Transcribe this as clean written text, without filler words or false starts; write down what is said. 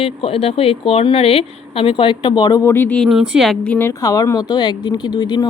দেখো এই কর্নারে আমি কয়েকটা বড় বড়ি দিয়ে নিয়েছি একদিনের খাওয়ার মতো, একদিন কি দুই দিন।